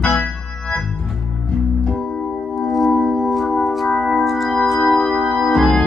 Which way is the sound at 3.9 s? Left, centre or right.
Centre.